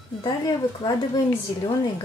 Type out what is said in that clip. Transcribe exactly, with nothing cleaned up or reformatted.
Далее выкладываем зеленый